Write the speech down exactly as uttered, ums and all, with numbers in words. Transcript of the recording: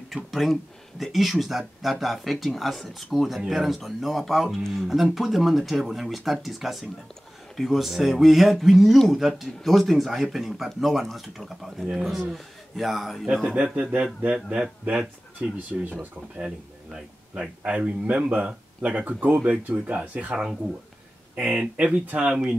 To bring the issues that, that are affecting us at school that Yeah. parents don't know about, Mm. and then put them on the table and we start discussing them. Because uh, we had we knew that those things are happening, but no one wants to talk about them. Yeah. Because, yeah, you know. That, that, that, that, that, that, that T V series was compelling, man. Like, like I remember, like I could go back to it, say Ga-Rankuwa, and every time we